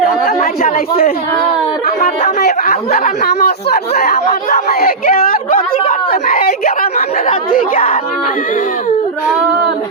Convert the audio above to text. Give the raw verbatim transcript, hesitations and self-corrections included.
জামাই জ্বালাইছে। আমার জামাই পাঁচবেলা নামাজ পড়ছে, আমার জামাই কেউ আর ক্ষতি করছে না। এই গ্রাম আপনারা জিজ্ঞান।